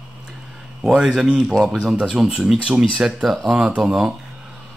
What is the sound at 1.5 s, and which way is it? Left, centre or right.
Speech, centre.